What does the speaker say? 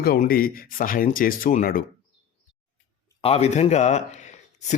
ఉండి సహాయం చేస్తూ ఉన్నాడు. ఆ విధంగా.